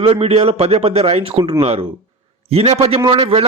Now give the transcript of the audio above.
మీడియాలో పదే పదే రాయించుకుంటున్నారు. ఈ నేపథ్యంలోనే వీళ్ల